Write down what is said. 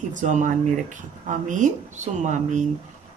हिफ्ज़ अमान में रखे। आमीन सुम्मा आमीन।